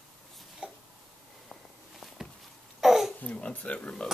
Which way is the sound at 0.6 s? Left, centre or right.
Centre.